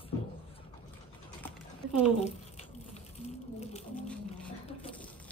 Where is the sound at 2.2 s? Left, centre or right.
Centre.